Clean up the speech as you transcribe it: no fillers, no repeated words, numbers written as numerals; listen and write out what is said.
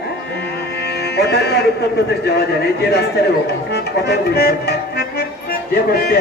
ওটা তো আর উত্তরপ্রদেশ যাওয়া যায় না, এই যে রাস্তারে বাবা কত যে কষ্টে।